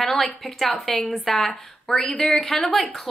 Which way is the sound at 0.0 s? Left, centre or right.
Centre.